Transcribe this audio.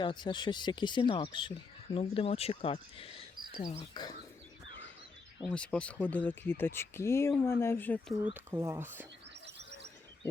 А це щось якийсь інакший. Ну, будемо чекати. Так. Ось посходили квіточки у мене вже тут. Клас.